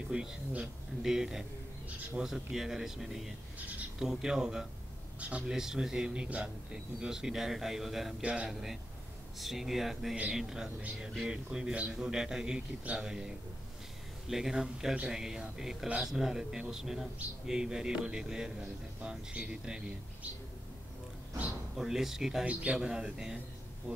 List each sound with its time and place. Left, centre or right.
0.1 s a man's voice: centre
8.2 s a man's voice: centre
8.5 s a man's voice: centre
14.3 s a man's voice: centre
21.7 s speech: centre
22.5 s a man's voice: right
22.8 s a man's voice: centre